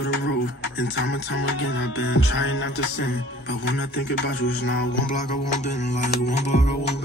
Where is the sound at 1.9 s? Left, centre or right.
Left.